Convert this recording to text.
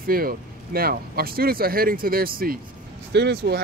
Field. Now, our students are heading to their seats. Students will